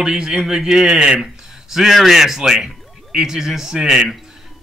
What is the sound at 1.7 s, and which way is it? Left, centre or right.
Speech, centre.